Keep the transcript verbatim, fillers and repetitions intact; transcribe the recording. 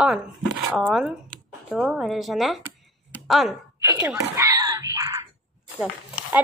On, on, tuh ada di sana. On. Oke. Tuh.